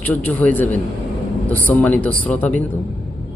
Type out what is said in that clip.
আশ্চর্য হয়ে যাবেন। তো সম্মানিত শ্রোতাবিন্দু,